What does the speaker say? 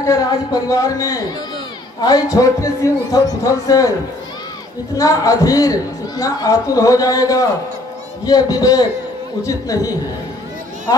के राज परिवार में आई छोटी सी उथल पुथल से इतना अधीर, इतना आतुर हो जाएगा, ये विवेक उचित नहीं है।